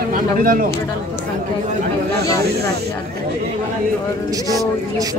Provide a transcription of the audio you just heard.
Lovely अल्पसंख्यक महिला राष्ट्रीय अध्यक्ष और जो ये।